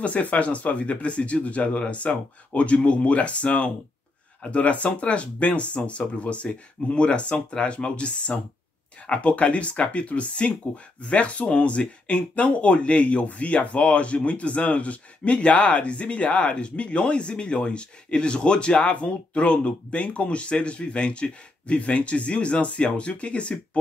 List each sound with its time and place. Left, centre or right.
0.0 s speech: left